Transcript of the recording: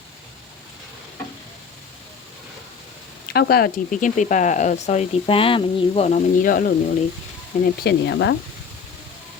အောက်ကဒီ baking paper sorry ဒီဘန်းကမညီဘူးပေါ့နော်မညီတော့အဲ့လိုမျိုးလေးနည်းနည်းဖြစ်နေတာပါ။